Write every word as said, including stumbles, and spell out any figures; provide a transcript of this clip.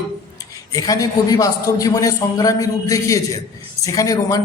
এখানে কবি বাস্তব জীবনে সংগ্রামী রূপ দেখিয়েছেন, সেখানে রোমান্টিক।